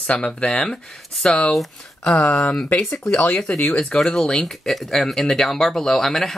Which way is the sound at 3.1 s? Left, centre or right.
Left.